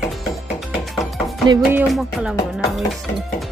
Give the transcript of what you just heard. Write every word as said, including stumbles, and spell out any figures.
नै बैयाव मा खालामो ना बैसो।